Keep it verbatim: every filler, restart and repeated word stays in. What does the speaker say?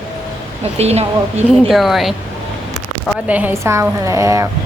บ่ตีเนาะว่าผิด โดย ขอแต่ให้เศร้าหั้นแหล้ว